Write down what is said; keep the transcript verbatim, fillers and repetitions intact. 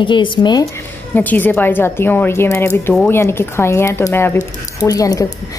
कि इसमें चीज़ें पाई जाती हैं। और ये मैंने अभी दो यानी कि खाई हैं, तो मैं अभी फुल यानी कि।